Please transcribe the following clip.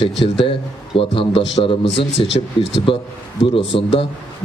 Şekilde vatandaşlarımızın seçim irtibat bürosunda.